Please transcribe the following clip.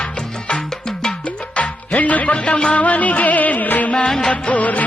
ಹೆಣ್ಣು ಕೊಟ್ಟ ಮಾವನಿಗೆ ರಿಮ್ಯಾಂಡ.